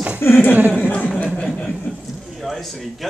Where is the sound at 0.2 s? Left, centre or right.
Left.